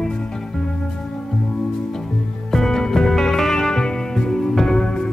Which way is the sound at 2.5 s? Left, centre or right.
Centre.